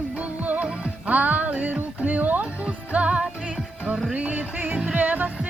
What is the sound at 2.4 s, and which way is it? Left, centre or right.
Music, right.